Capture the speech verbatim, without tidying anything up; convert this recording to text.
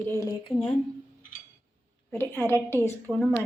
ചീരയിലേക്ക് ഞാൻ ഒരു അര ടീസ്പൂണ്.